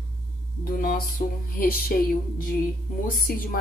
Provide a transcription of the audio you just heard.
Do nosso recheio de mousse de